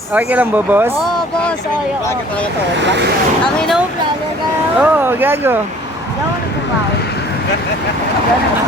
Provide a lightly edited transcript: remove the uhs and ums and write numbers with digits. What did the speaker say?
Okay lang ba, boss? Oo, boss. Oo, oo. Ang ina mo, vlogger ka. Oo, gago. Hindi ako nagbumawi.